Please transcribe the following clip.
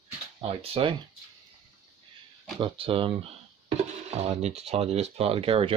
I'd say. But I need to tidy this part of the garage.